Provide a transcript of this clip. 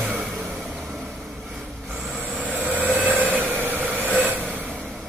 (no speech)